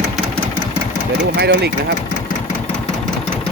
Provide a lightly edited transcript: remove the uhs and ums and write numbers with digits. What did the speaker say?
เดี๋ยวดูไฮดรอลิกนะครับ